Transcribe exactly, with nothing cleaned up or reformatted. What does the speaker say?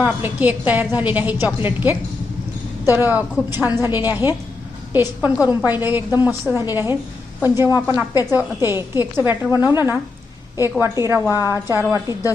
आपले केक तयार झालेले आहे, चॉकलेट केक. तर खूप छान झालेले आहेत. टेस्ट पण करून पाहिले, एकदम मस्त झालेले आहेत. पण जेव्हा आपण आप्याचं ते केकचं बॅटर बनवलं ना, एक वाटी रवा, चार वाटी दही.